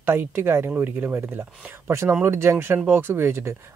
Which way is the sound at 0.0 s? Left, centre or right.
Right.